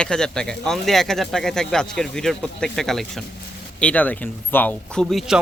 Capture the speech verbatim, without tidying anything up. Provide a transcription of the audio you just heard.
এক হাজার টাকায়, অনলি এক হাজার টাকায় থাকবে আজকের ভিডিওর প্রত্যেকটা কালেকশন। এটা দেখেন, ওয়াও, খুবই।